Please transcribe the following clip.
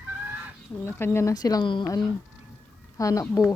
Kanya-kanya na silang ano, hanap buhay.